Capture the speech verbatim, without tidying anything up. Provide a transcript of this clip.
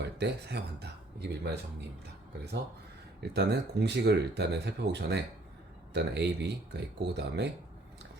할 때 사용한다. 이게 밀만의 정리입니다. 그래서 일단은 공식을 일단은 살펴보기 전에 일단은 에이비가 있고 그 다음에.